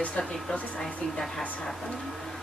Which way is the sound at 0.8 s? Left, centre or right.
Centre.